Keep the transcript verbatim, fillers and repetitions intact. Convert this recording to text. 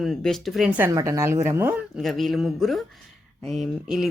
Best friends అనమాట నలుగురము. ఇంకా వీళ్ళు ముగ్గురు, వీళ్ళు.